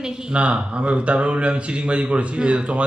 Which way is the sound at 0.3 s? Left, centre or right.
Right.